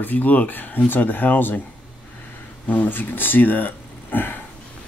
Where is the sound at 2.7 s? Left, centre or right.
Left.